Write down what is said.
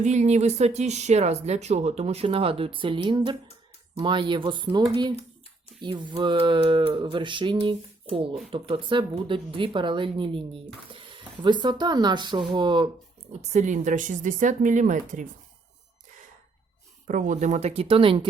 Довільній висоті ще раз. Для чого? Тому що, нагадую, циліндр має в основі і в вершині коло. Тобто це будуть дві паралельні лінії. Висота нашого циліндра 60 мм. Проводимо такі тоненькі.